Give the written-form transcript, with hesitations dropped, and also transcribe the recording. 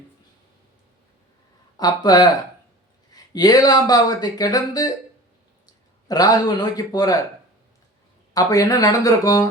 அப்போ ஏழாம் பாவகத்தை கடந்து ராகுவை நோக்கி போகிறார். அப்போ என்ன நடந்திருக்கும்?